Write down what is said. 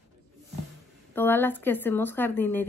Todas las que hacemos jardinería.